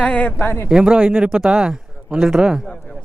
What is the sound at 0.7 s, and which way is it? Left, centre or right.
Speech, centre.